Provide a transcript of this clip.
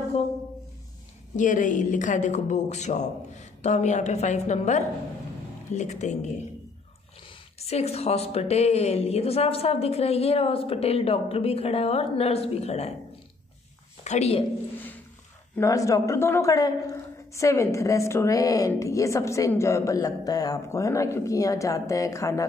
आपको। ये रही, लिखा है देखो बुक शॉप, तो हम यहाँ पे 5 नंबर लिख देंगे। 6 हॉस्पिटल, ये तो साफ साफ दिख रहा है, ये रहा हॉस्पिटल, डॉक्टर भी खड़ा है और नर्स भी खड़ा है, खड़ी है, नर्स डॉक्टर दोनों खड़े हैं। 7th restaurant, ये सबसे इंजॉयबल लगता है आपको, है ना, क्योंकि यहाँ जाते हैं खाना।